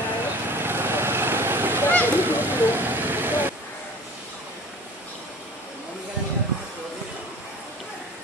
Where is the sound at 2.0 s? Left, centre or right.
Right.